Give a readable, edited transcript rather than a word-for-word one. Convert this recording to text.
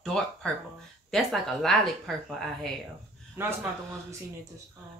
Dark purple. That's like a lilac purple I have. Not about the ones we seen at this.